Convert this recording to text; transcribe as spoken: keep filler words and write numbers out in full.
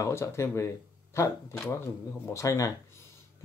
Hỗ trợ thêm về thận thì các bác dùng cái hộp màu xanh này.